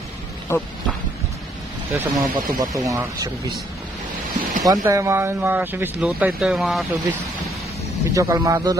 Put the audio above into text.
Up. Tayo sa mga bato-bato mga kasyubis. Kuhan tayo mga kasyubis, low tide tayo mga kasyubis. Medyo kalmado.